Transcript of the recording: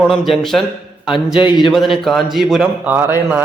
Junction, 5:20 Kanchipuram, 6.